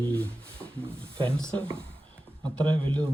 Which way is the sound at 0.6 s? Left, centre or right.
Centre.